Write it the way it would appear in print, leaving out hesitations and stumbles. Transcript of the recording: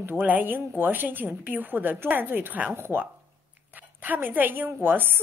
毒来英国申请庇护的犯罪团伙，他们在英国四。